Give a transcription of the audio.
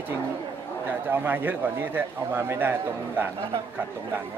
จริงอยากจะเอามาเยอะกว่านี้แต่เอามาไม่ได้ตรงด่านมันขัดตรงด่าน。